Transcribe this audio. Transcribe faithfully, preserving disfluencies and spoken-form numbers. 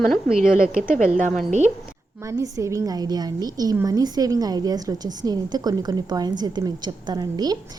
మనం వీడియోలోకి అయితే వెళ్దామండి. Money saving idea అండి. ఈ మనీ సేవింగ్ ఐడియాస్లో వచ్చేసి నేనైతే కొన్ని కొన్ని పాయింట్స్ అయితే మీకు చెప్తానండి.